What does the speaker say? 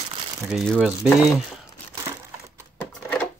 Like a USB.